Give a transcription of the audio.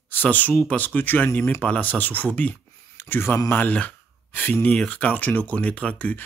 Sassou, parce que tu es animé par la sassouphobie, tu vas mal finir car tu ne connaîtras que